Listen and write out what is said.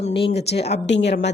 நீங்குச்சு அப்படிங்கிற மாதிரி.